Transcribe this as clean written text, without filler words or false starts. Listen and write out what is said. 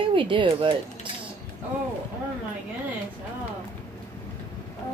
We do, but... Oh my goodness, oh.